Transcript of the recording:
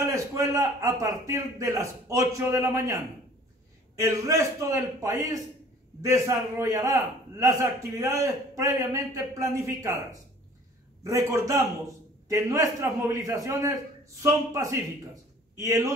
A la escuela a partir de las 8 de la mañana. El resto del país desarrollará las actividades previamente planificadas. Recordamos que nuestras movilizaciones son pacíficas y el